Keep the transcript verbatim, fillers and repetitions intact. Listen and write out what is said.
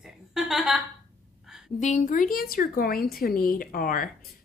The ingredients you're going to need are